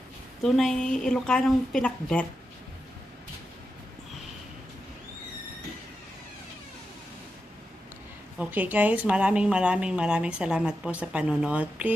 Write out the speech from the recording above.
Tunay Ilocanong pinakbet. Okay guys, maraming maraming maraming salamat po sa panonood. Please.